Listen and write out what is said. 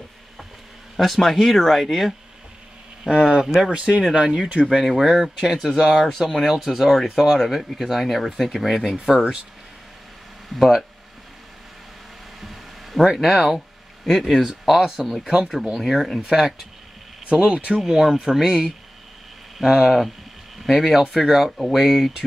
That's my heater idea. I've never seen it on YouTube anywhere. Chances are someone else has already thought of it because I never think of anything first. But right now, it is awesomely comfortable in here. In fact, it's a little too warm for me. Maybe I'll figure out a way to